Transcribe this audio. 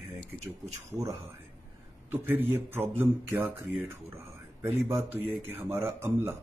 है कि जो कुछ हो रहा है, तो फिर ये प्रॉब्लम क्या क्रिएट हो रहा है? पहली बात तो ये कि हमारा अमला।